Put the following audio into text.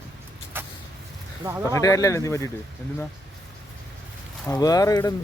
പറഞ്ഞിട്ട് കാര്യമില്ലല്ലോ. എന്തിനെ പറ്റിയിട്ട് എന്തിനാ? വേറെ ഇവിടെ.